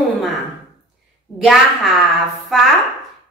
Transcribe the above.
Uma garrafa.